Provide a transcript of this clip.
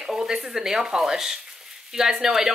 Oh, this is a nail polish. You guys know I don't